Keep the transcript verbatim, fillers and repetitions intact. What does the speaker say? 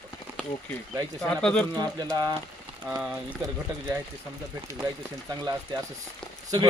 Okay. गाईच्या तर आता जर शेणापासून आपल्याला अं, इतर घटक जे आहेत ते समजा भेटते. गाईचं शेण चांगलं असते असं सगळे.